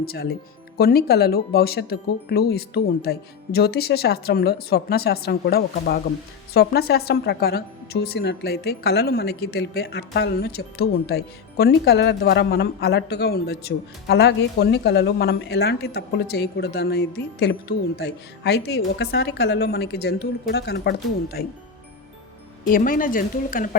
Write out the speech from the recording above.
కొన్ని కలలు భవిష్యత్తుకు క్లూ ఇస్తూ ఉంటాయి. జ్యోతిష శాస్త్రంలో స్వప్నశాస్త్రం కూడా ఒక భాగం. స్వప్నశాస్త్రం ప్రకారం చూసినట్లయితే కలలు మనకి తెలిపే అర్థాలను చెప్తూ ఉంటాయి. కొన్ని కలల ద్వారా మనం అలర్ట్గా ఉండొచ్చు. అలాగే కొన్ని కలలు మనం ఎలాంటి తప్పులు చేయకూడదనేది తెలుపుతూ ఉంటాయి. అయితే ఒకసారి కలలో మనకి జంతువులు కూడా కనపడుతూ ఉంటాయి. ఏమైనా జంతువులు కనప.